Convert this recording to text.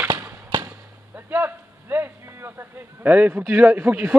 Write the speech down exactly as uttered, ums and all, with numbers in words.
Faites gaffe, je l'ai, je suis encerclé. Allez, faut que tu joues la... faut que tu... Faut